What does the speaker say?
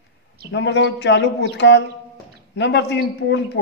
Number 2 चालू भूतकाल, number 3 पूर्ण।